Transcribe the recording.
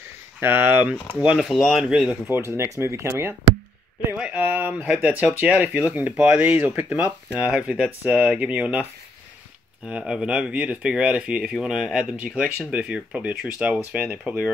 Wonderful line. Really looking forward to the next movie coming out. But anyway, hope that's helped you out if you're looking to buy these or pick them up. Hopefully that's given you enough of an overview to figure out if you want to add them to your collection. But if you're probably a true Star Wars fan, they're probably